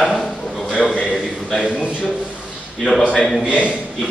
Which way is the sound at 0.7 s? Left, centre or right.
Centre.